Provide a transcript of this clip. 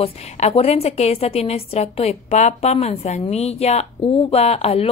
Acuérdense que esta tiene extracto de papa, manzanilla, uva, aloe.